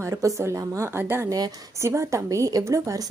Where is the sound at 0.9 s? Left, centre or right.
Right.